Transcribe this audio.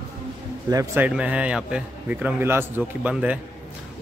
Left side में है यहाँ पे विक्रम विलास जो कि बंद है।